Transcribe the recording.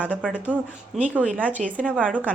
బాధపడుతూ నీకు ఇలా చేసిన వాడు.